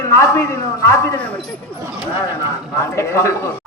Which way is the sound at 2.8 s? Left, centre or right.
Left.